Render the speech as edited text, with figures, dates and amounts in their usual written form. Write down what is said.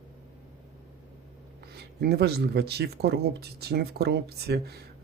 І неважливо, чи в коробці, чи не в коробці.